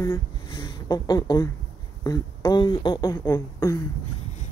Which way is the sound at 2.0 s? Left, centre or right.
Centre.